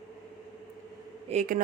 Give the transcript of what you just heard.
એક.